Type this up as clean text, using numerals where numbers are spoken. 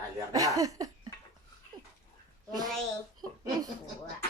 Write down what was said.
เลือกได้ ไม่